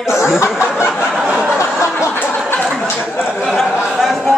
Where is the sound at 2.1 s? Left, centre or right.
Left.